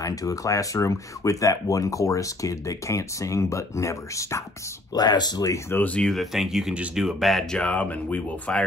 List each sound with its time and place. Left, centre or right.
0.0 s speech: left
4.9 s speech: left
5.7 s speech: left
5.9 s speech: centre
6.3 s speech: centre
7.5 s speech: centre